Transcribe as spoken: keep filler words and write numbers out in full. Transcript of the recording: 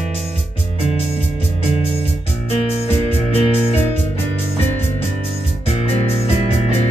(no speech)